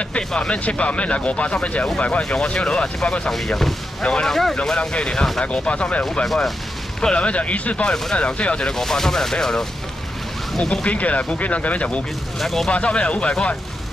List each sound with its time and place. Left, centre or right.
0.4 s speech: left
3.3 s speech: centre
4.0 s speech: centre
4.3 s speech: centre
4.6 s speech: left
6.2 s speech: centre
7.0 s speech: left
7.2 s speech: left
8.7 s speech: centre
10.9 s speech: left
12.4 s speech: centre
12.7 s speech: left